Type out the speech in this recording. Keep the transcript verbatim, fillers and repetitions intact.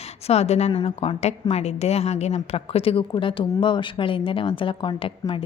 So ಅದನ್ನು ನಾನು contact ಮಾಡಿದ್ದೆ. ಹಾಗೆ ನಮ್ಮ ಪ್ರಕೃತಿಗೂ ಕೂಡ ತುಂಬ ವರ್ಷಗಳ ಹಿಂದೆಯೇ ಒಂದು ಸಲ ಕಾಂಟ್ಯಾಕ್ಟ್ ಮಾಡಿದ್ದೆ.